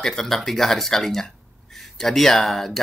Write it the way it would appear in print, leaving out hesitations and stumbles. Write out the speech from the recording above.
Tentang 3 hari sekalinya. Jadi ya.